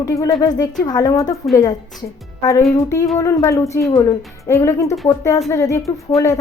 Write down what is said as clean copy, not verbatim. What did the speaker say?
রুটিগুলো বেশ দেখছি ভালো মতো ফুলে যাচ্ছে। আর ওই রুটিই বলুন বা লুচিই বলুন, এগুলো কিন্তু করতে আসলে যদি একটু ফোলে।